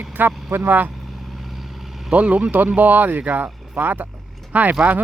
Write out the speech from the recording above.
ครับเพิ่นว่า ต้นหลุมต้นบ่อนี่ก็ฝา ให้ฝา